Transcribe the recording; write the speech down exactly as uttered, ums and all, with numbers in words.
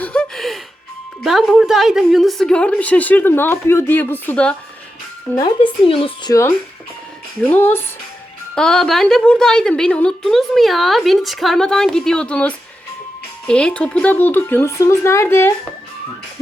Ben buradaydım. Yunus'u gördüm, şaşırdım. Ne yapıyor diye bu suda. Neredesin Yunus'cuğum? Yunus. Aa, ben de buradaydım. Beni unuttunuz mu ya? Beni çıkarmadan gidiyordunuz. E topu da bulduk. Yunus'umuz nerede?